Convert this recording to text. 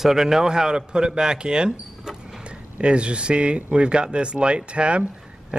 So to know how to put it back in is, you see we've got this light tab,